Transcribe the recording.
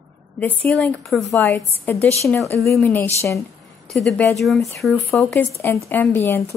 The ceiling provides additional illumination to the bedroom through focused and ambient